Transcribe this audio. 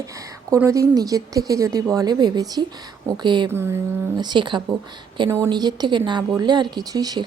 কোনো দিন নিজের থেকে যদি বলে ভেবেছি ওকে শেখাবো, কেন ও নিজের থেকে না বললে আর কিছুই।